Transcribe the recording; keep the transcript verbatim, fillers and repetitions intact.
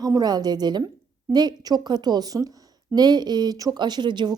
Hamur elde edelim. Ne çok katı olsun, ne çok aşırı cıvık.